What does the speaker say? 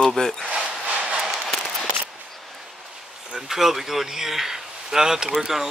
Little bit. And then probably go in here. But I'll have to work on it.